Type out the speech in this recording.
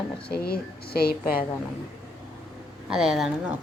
പക്ഷേ ഈ ഷേപ്പ് ഏതാണെന്ന്, അതേതാണെന്ന് നോക്കാം.